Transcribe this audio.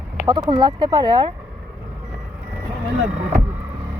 কতক্ষণ লাগতে পারে আর? সময় লাগবে।